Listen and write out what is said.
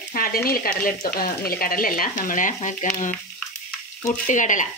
ആദ്യം നീലക്കടല എടുത്തു. നീലക്കടലല്ല, നമ്മളെ പുട്ടുകടല.